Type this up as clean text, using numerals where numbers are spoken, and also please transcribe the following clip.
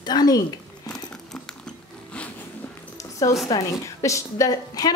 Stunning. So stunning. The Hannah